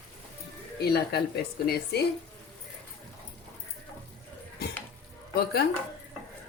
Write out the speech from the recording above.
ఇలా కలిపేసుకునేసి ఒక